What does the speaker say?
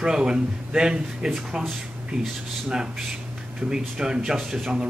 Crow, and then its crosspiece snaps to meet stern justice on the